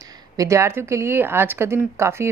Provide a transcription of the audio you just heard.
विद्यार्थियों के लिए आज का दिन काफ़ी